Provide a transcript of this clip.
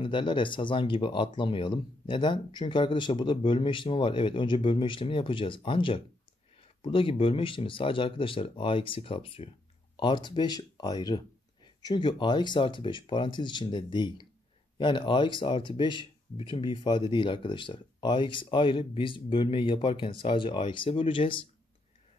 Derler ya, sazan gibi atlamayalım. Neden? Çünkü arkadaşlar burada bölme işlemi var. Evet, önce bölme işlemini yapacağız. Ancak buradaki bölme işlemi sadece arkadaşlar AX'i kapsıyor. Artı 5 ayrı. Çünkü AX artı 5 parantez içinde değil. Yani AX artı 5 bütün bir ifade değil arkadaşlar. AX ayrı, biz bölmeyi yaparken sadece AX'e böleceğiz.